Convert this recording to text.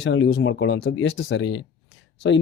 Use ಮಾಡ್ಕೊಳ್ಳುವಂಥದ್ದು ಎಷ್ಟು ಸರಿ? So.